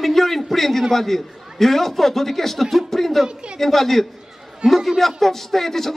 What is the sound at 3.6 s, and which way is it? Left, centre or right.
A man's voice, centre.